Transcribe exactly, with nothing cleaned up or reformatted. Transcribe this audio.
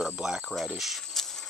Or a black radish.